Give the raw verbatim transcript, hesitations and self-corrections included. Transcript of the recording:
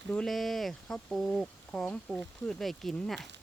ดูแลเขาปลูกของปลูกพืชไว้กินน่ะ